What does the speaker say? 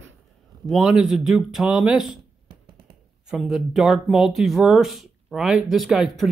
One is a Duke Thomas from the Dark Multiverse, right? This guy's pretty